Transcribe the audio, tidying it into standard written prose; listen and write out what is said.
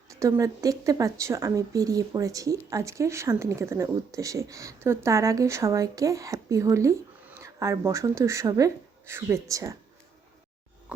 তোমরা দেখতে পাচ্ছ আমি বেরিয়ে পড়েছি আজকে শান্তিনিকেতনের উদ্দেশ্যে। তো তার আগে সবাইকে হ্যাপি হোলি আর বসন্ত উৎসবের শুভেচ্ছা।